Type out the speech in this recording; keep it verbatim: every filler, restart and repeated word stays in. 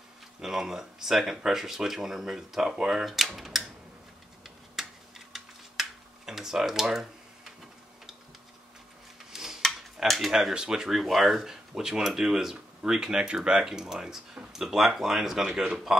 Then on the second pressure switch, you want to remove the top wire and the side wire. After you have your switch rewired, what you want to do is reconnect your vacuum lines. The black line is going to go to